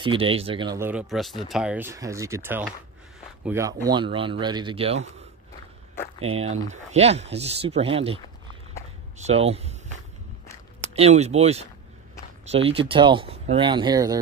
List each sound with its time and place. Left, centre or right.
0.0 s speech: right
6.2 s speech: right
9.2 s speech: right
11.0 s speech: right